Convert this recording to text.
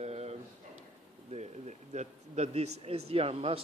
That this SDR